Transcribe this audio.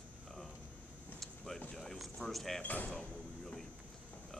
But it was the first half, I thought, where we really